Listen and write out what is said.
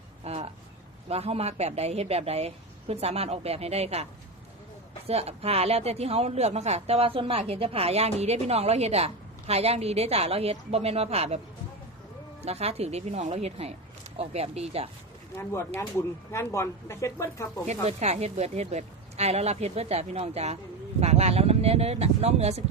ว่าเฮามักแบบใดเฮ็ดแบบใดเพิ่นสามารถออกแบบให้ได้ค่ะ เสื้อผ้าแล้วแต่ที่เฮาเลือกเนาะค่ะ แต่ว่าส่วนมากเห็นแต่ผ้าอย่างดีเด้พี่น้อง เราเฮ็ดอะ ผ้าอย่างดีเด้จ้ะ เราเฮ็ดบ่แม่นว่าผ้าแบบราคาถูกเด้พี่น้อง เราเฮ็ดให้ออกแบบดีจ้ะ งานบวช งานบุญ งานบอล ได้เฮ็ดเบิดครับผม เฮ็ดเบิดค่ะ เฮ็ดเบิด เฮ็ดเบิด อ้ายเรารับเฮ็ดเบิดจ้ะพี่น้องจ้า ฝากร้านเรานำแน่เด้อ น้องเหนือส